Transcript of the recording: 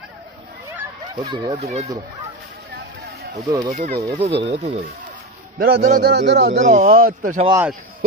ধরো ধরো ধরো ধরো ধরো, তো সাবাস।